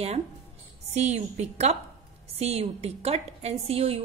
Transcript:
C-U-P cup, C-U-T cut and